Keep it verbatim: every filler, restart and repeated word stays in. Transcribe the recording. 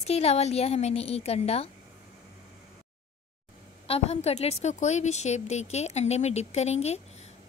इसके अलावा लिया है मैंने एक अंडा। अब हम कटलेट्स को कोई भी शेप दे के अंडे में डिप करेंगे।